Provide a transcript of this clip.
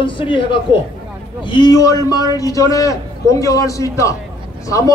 3 해갖고 2월 말 이전에 공격할 수 있다. 3월.